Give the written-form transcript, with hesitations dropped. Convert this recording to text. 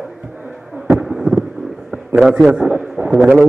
Gracias. Como ya lo